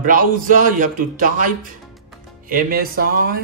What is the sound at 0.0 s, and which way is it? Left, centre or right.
Speech, right.